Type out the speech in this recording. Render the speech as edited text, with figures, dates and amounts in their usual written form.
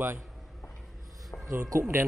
Bay. Rồi cụm đèn.